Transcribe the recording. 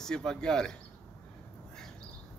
See if I got it.